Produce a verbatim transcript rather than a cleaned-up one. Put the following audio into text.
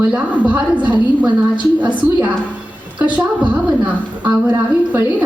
मला भार झाली मनाची असूया, कशा भावना आवरावे कळेना.